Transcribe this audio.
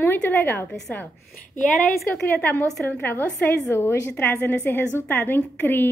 Muito legal, pessoal. E era isso que eu queria estar mostrando pra vocês hoje, trazendo esse resultado incrível.